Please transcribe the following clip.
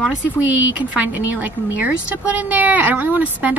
I want to see if we can find any like mirrors to put in there. I don't really want to spend